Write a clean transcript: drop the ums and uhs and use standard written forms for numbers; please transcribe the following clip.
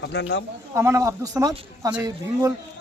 আপনার নাম? আমার নাম আব্দুল সামাদ, আমি ভিঙ্গল।